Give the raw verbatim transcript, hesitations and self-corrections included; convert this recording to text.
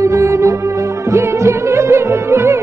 Geceni bir.